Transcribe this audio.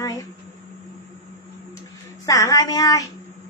Xả 22.